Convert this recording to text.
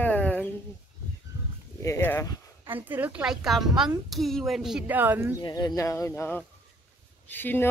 Yeah. And to look like a monkey when she done. Yeah, no, no. She know.